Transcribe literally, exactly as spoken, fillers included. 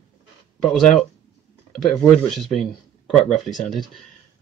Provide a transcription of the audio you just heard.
Bottles out, a bit of wood which has been quite roughly sanded.